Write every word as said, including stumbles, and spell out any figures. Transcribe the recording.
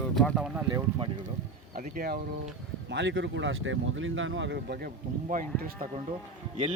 ತೋಟವನ್ನು ಲೇಔಟ್ ಮಾಡಿರೋದು. ಅದಕ್ಕೆ ಅವರು ಮಾಲೀಕರು ಕೂಡ ಅಷ್ಟೇ, ಮೊದಲಿಂದಾನೂ ಅದ್ರ ಬಗ್ಗೆ ತುಂಬ ಇಂಟ್ರೆಸ್ಟ್ ತಗೊಂಡು ಎಲ್ಲಿ.